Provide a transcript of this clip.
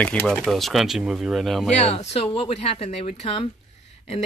Thinking about the Scrunchy movie right now in my head. So what would happen? They would come and